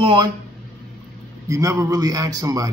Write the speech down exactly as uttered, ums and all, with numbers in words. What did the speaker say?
On. You never really ask somebody.